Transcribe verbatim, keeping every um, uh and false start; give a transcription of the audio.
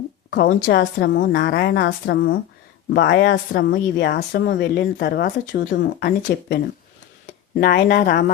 కౌంచాశ్రము, నారాయణాశ్రము, బాయాశ్రము ఇవి ఆశ్రమం వెళ్ళిన తర్వాత చూతుము అని చెప్పాను. నాయన రామ.